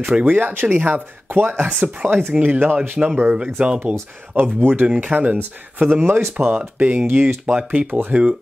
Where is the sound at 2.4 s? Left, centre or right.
Right.